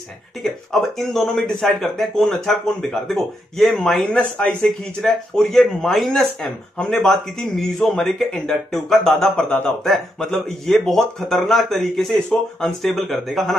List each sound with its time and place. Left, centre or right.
0.4 s speech: centre
4.0 s speech: centre